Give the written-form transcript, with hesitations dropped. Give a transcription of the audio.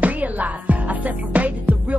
Realize I separated the real.